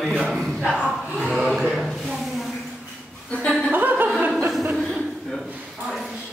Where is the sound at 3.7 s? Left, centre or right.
Right.